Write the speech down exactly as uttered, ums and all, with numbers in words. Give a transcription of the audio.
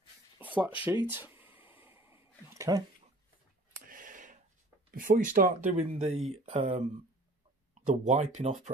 Flat sheet. Okay. Before you start doing the um, the wiping off